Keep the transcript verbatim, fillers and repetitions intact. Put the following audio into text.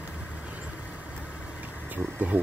The whole.